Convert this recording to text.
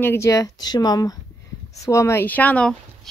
Gdzie trzymam słomę i siano.